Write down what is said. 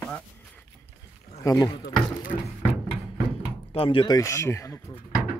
А ну. Там где-то ищи. А ну, пробуй.